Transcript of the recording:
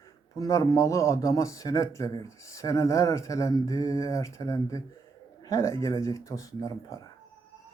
Bunlar malı adama senetle verdi. Seneler ertelendi, ertelendi. Hele gelecek tosunların para.